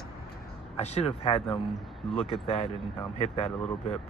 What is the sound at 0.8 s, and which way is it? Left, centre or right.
Speech, left.